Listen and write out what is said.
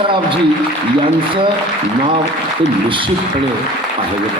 सराफजी यांचं नाव हे निश्चितपणे पाहिलं.